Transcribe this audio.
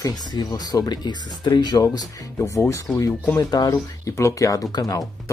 Ofensiva sobre esses três jogos, eu vou excluir o comentário e bloquear do canal.